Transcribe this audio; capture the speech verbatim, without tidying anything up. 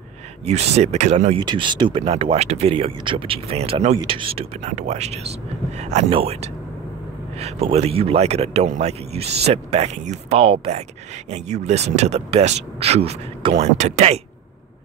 You sit, because I know you're too stupid not to watch the video, you Triple G fans. I know you're too stupid not to watch this. I know it. But whether you like it or don't like it, you sit back and you fall back and you listen to the best truth going today.